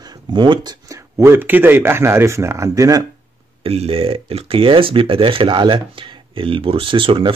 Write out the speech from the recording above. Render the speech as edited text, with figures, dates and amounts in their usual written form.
mode. وبكده يبقى إحنا عرفنا عندنا القياس بيبقى داخل على ال processor نفسه.